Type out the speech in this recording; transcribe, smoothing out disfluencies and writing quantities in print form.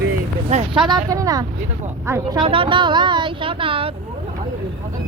Eh, shout out kanina. Dito po. Ay, shout out daw. Hi, shout out.